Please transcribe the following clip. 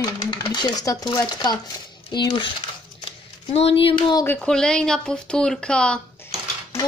Się statuetka i już. No nie mogę, kolejna powtórka. No.